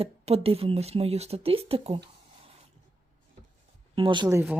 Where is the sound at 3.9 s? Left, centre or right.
Right.